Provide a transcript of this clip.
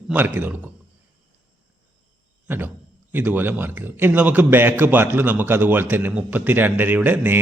Mark ചെയ്ത് കൊടുക്കും കേട്ടോ. ഇതുപോലെ മാർക്ക് ചെയ്തു. ഇനി നമുക്ക് ബാക്ക് പാർട്ടിൽ നമുക്ക് അതുപോലെ തന്നെ 32.5യുടെ.